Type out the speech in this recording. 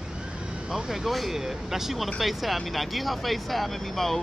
Okay, go ahead. Now she want to FaceTime me. Now get her FaceTime me, Mo.